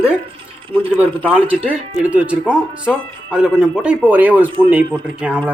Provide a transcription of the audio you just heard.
முந்திரி பருப்பு தாளிச்சிட்டு எடுத்து வச்சுருக்கோம். ஸோ அதில் கொஞ்சம் போட்டு இப்போ ஒரே ஒரு ஸ்பூன் நெய் போட்டிருக்கேன், அவ்வளோ.